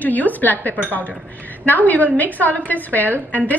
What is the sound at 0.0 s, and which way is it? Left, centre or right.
A woman's voice, left.